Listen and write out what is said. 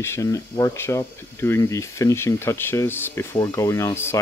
Workshop, doing the finishing touches before going on site.